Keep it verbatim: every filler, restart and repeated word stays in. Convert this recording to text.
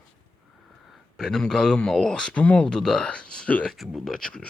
Benim karım orospu mu oldu da sürekli burada çıkıyor.